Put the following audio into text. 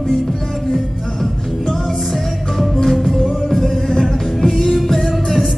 Mi planeta, no sé cómo volver. Mi mente.